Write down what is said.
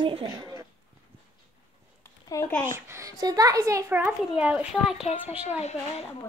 Okay. So that is it for our video. If you like it, smash the like button. And